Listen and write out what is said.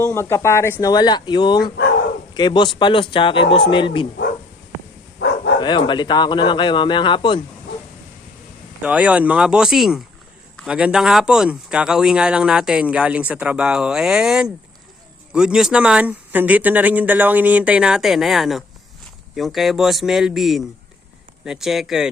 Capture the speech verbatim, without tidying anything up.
Magkapares na wala, yung kay Boss Palos tsaka kay Boss Melvin. So ayun, balitaan ko na lang kayo mamayang hapon. So ayun, mga bossing, magandang hapon. Kakauwi nga lang natin galing sa trabaho. And good news naman, nandito na rin yung dalawang hinihintay natin. Ayan, oh. Yung kay Boss Melvin na checkered.